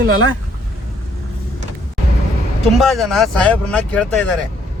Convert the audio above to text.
ಇಲ್ಲ, ತುಂಬಾ ಜನ ಸಾಹೇಬ್ರನ್ನ ಕೇಳ್ತಾ ಇದ್ದಾರೆ.